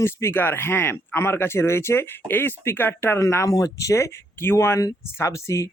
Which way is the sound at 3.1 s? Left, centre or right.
Left.